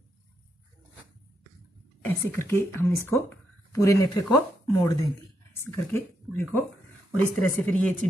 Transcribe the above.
ऐसे करके हम इसको पूरे नेफे को मोड़ देंगे, ऐसे करके पूरे को। और इस तरह से फिर ये।